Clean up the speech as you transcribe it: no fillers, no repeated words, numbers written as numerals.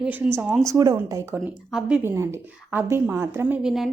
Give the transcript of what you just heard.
Songs కూడా ఉంటాయి కొన్ని, అవి వినండి, అవి మాత్రమే వినండి.